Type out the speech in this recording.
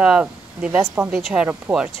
The West Palm Beach Airport.